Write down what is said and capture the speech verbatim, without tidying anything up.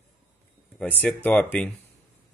Vai ser top, hein?